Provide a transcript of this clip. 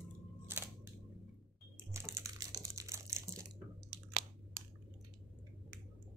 (no speech)